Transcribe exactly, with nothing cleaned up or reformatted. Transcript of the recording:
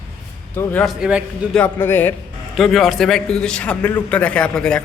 তো ভিউয়ার্স, এই বাইকটি যদি আপনাদের তো ভিউয়ার্স, এই বাইকটি যদি সামনের লুকটা দেখায় আপনাদের।